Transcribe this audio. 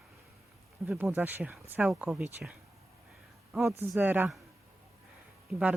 Wybudza się całkowicie od zera i bardzo.